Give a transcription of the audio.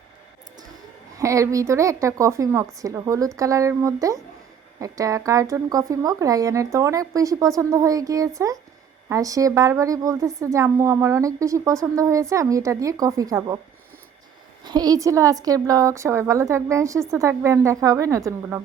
এর ভিতরে একটা কফি মগ ছিল হলুদ কালারের মধ্যে, একটা cartoon coffee mug. রায়ানের তো অনেক বেশি পছন্দ হয়ে গিয়েছে, আর সে বারবারই বলতেছে যে আম্মু আমার অনেক বেশি পছন্দ হয়েছে, আমি এটা দিয়ে কফি খাবো। এই ছিল আজকের ব্লগ। সবাই ভালো থাকবেন, সুস্থ থাকবেন। দেখা হবে নতুন কোনো।